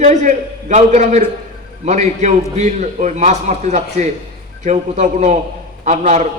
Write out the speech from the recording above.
যে গাঁও গ্রামের মানে কেউ বিল ওই মাছ মারতে যাচ্ছে, কেউ কোথাও কোনো আপনার।